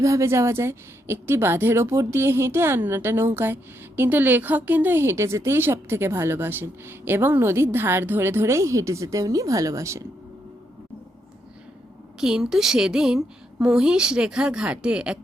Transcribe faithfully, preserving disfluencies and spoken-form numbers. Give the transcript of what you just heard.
ভাবে যাওয়া যায়, একটি বাঁধের ওপর দিয়ে হেঁটে আর অন্যটা নৌকায়। কিন্তু লেখক কিন্তু হেঁটে যেতেই সব থেকে ভালোবাসেন এবং নদীর ধার ধরে ধরেই হেঁটে যেতে উনি ভালোবাসেন। কিন্তু সেদিন মহিষ রেখা ঘাটে এক।